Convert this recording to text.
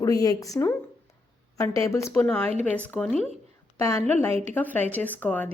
ఇప్పుడు ఈ ఎగ్స్ను 1 table spoon oil వేసుకొని ప్యాన్లో లైట్గా ఫ్రై చేసుకోవాలి.